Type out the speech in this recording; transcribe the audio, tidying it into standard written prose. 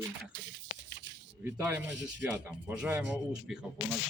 Вітаємо зі святом, бажаємо успіхів у навчанні.